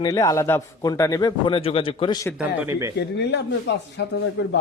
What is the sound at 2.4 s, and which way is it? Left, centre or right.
Speech, centre.